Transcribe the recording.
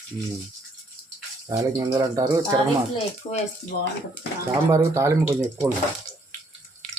తాలింపు గింజలు అంటారు, తిరగమాత. తాలింపులో ఎక్కువ వేస్తే బాగుంటుంది. సాంబారు తాలింపు కొంచెం ఎక్కువ ఉండాలి.